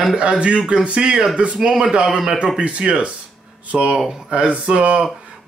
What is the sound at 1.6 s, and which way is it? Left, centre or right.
Speech, centre.